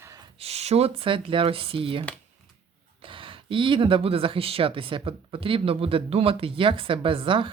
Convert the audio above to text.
Що це для Росії? Їй треба буде захищатися. Потрібно буде думати, як себе захистити.